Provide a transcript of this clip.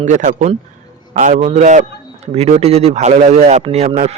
থাকুন। আর বন্ধুরা, ভিডিওটি যদি ভালো লাগে আপনি আপনার